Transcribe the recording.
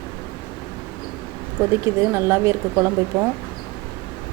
கொதிக்குது, நல்லாவே இருக்குது குழம்பு. இப்போ.